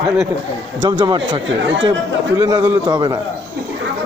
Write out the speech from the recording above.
এখানে জমজমাট থাকে, এটা তুলে না ধরলে তো হবে না।